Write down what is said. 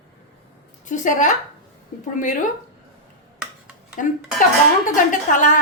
చూసారా ఇప్పుడు మీరు ఎంత బాగుంటుందంటే తల.